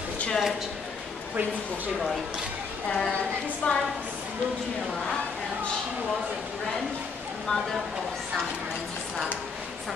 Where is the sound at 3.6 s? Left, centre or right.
Left.